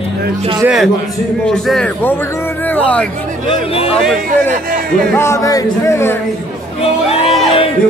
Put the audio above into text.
She's here. She's here. What are we going to do, man? I'm with Philip. My mate Philip.